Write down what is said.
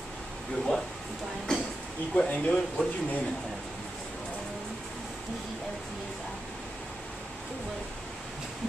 You have what? Equiangular. Equiangular? What did you name it? DEFGHI. It was.